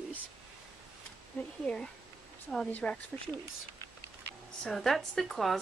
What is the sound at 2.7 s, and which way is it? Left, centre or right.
Speech, left.